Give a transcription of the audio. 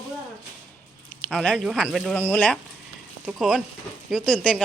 เอาแล้วยูหันไปดูทางนู้นแล้ว ทุกคนยูตื่นเต้นกับ